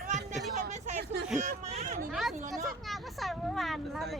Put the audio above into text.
วันนี้เพิ่นไม่ใส่ชุดงามมา นี่ อ้าว เสือเนาะ ชุดงามก็ใส่เมื่อวานแล้ว